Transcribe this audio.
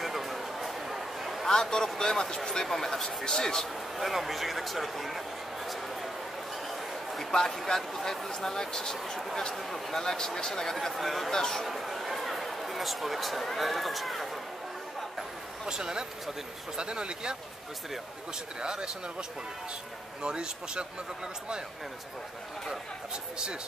Δεν το γνωρίζω. Αν τώρα που το έμαθες, που στο είπαμε, θα ψηφίσεις; Δεν νομίζω, γιατί δεν ξέρω τι είναι. Υπάρχει κάτι που θα ήθελες να αλλάξεις εσύ προσωπικά στην Ευρώπη, να αλλάξει για σένα, για την καθημερινότητά σου; Τι να σου πω, δεν ξέρω. Δεν το έχω σκεφτεί καθόλου. Πώς σε λένε; Κωνσταντίνος. Κωνσταντίνο, ηλικία; 23. 23, άρα είσαι ενεργός πολίτης. Γνωρίζεις πως έχουμε ευρωεκλογές του Μάιο; Ναι, σαφώς. Ναι. Θα ψηφίσεις;